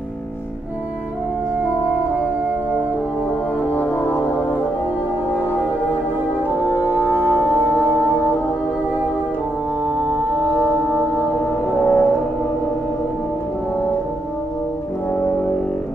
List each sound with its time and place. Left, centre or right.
3.6 s music: left
6.7 s french horn: left
11.8 s brass instrument: left